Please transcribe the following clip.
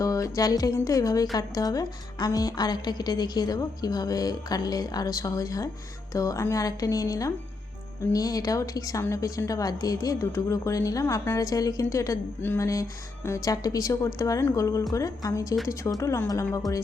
তো জালিটা কিন্তু এইভাবেই কাটতে হবে। আমি আর একটা কেটে দেখিয়ে দেবো কীভাবে কাটলে আরও সহজ হয়। তো আমি আর একটা নিয়ে নিলাম, নিয়ে এটাও ঠিক সামনে পেছনটা বাদ দিয়ে দিয়ে দু টুকরো করে নিলাম। আপনারা চাইলে কিন্তু এটা মানে চারটে পিসও করতে পারেন গোল গোল করে। আমি যেহেতু ছোটো লম্বা লম্বা করে।